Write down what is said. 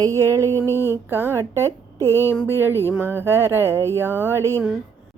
எழுநீ காட்டத் தேம்பிழி மகர யாழின்.